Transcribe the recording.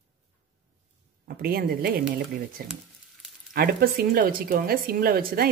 அப்படியே அந்த இதில் எண்ணெயில் இப்படி வச்சிருங்க. அடுப்பை சிம்மில் வச்சுக்கோங்க. சிம்மில் வச்சு தான்.